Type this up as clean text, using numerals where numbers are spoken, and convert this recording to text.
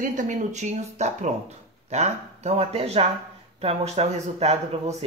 30 minutinhos tá pronto, tá? Então até já para mostrar o resultado para vocês.